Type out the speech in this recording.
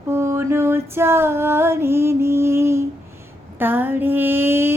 চারিণী তারে।